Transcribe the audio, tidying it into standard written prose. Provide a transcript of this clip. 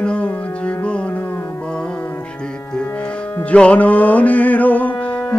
জীবন বাঁশিতে জননীর।